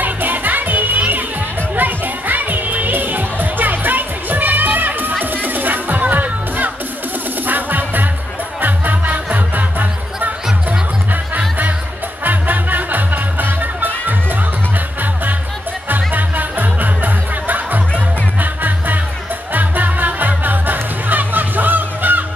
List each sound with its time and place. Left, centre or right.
0.0 s music: right
11.3 s music: right
15.9 s music: right